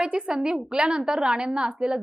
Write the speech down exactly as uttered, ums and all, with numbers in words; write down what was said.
संधी हुकल्यानंतर राणेंना असलेलं.